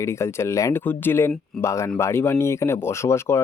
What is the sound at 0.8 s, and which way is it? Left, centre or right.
Speech, left.